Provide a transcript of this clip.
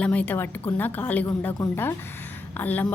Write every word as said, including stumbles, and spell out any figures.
అయితే పట్టుకున్నా, ఖాళీగా ఉండకుండా అల్లం.